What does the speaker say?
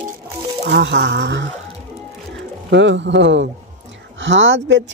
आहा, ओहो, हाथ पे।